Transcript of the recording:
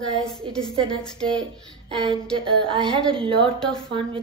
Guys, it is the next day and I had a lot of fun with